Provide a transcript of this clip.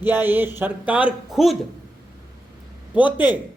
જગ્યાએ સરકાર ખુદ પોતે.